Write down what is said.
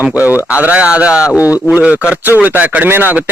ಅದ್ರಾಗ ಅದ ಖರ್ಚು ಉಳಿತಾಯ ಕಡಿಮೆನೂ ಆಗುತ್ತೆ.